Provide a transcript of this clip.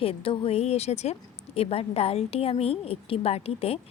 সেদ্ধ হয়েই এসেছে। এবার ডালটি আমি একটি বাটিতে।